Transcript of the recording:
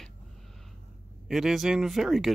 It is in very good